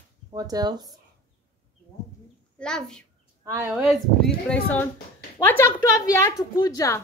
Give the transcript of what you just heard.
What else? Love you. Haya, where's Bryson? Wacha kutoa viatu kuja.